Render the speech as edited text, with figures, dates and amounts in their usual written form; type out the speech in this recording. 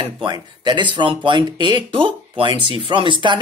Point, that is from point A to point C, from starting.